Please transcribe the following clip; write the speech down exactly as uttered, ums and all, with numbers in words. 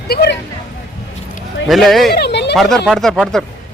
మెల్లే, పడతారు పడతారు పడతారు.